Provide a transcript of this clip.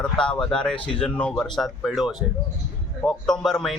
કરતાં વધારે સિઝનનો વરસાદ પડ્યો છે. ઓક્ટોબર મહિના.